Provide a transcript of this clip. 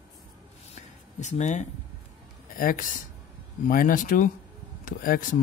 इसमें x -2 तो x।